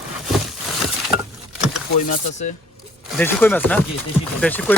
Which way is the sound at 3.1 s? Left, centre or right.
Centre.